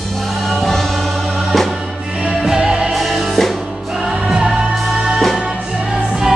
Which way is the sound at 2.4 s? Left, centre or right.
Centre.